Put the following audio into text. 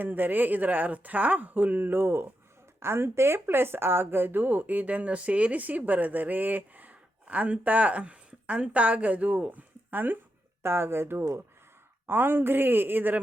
ಎಂದರೆ ಇದರ ಅರ್ಥ ಹುಲ್ಲು. ಅಂತೆ ಪ್ಲಸ್ ಆಗದು, ಇದನ್ನು ಸೇರಿಸಿ ಬರೆದರೆ ಅಂತಾಗದು, ಅಂತಾಗದು. ಆಂಗ್ರಿ ಇದರ.